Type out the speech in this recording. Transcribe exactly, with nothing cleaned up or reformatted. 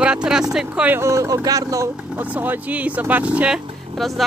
Dobra, teraz ten koń ogarnął, o co chodzi, i zobaczcie, teraz.